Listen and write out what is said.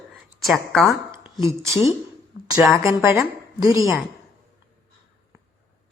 ചക്ക, lychee, dragon പഴം, durian.